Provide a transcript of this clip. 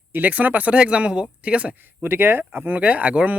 ইলেকশ্যনৰ পাছতহে এক্সাম হ'ব, ঠিক আছে। গতিকে আপোনালোকে আগৰ।